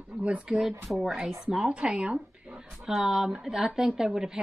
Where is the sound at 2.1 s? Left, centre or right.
Right.